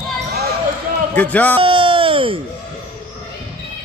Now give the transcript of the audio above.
Good job. Hey!